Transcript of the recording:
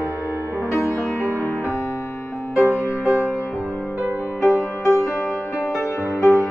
(no speech)